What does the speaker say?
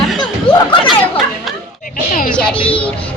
আমি তো মূর্খ নায়ক হব। কিশোরী।